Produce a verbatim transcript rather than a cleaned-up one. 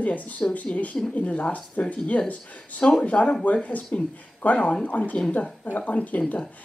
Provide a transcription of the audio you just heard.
Association in the last thirty years. So a lot of work has been gone on on gender. Uh, on gender.